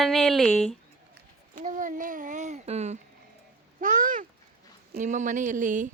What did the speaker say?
ಮನೆಯಲ್ಲಿ? ನಿಮ್ಮ ಮನೆಯಲ್ಲಿ?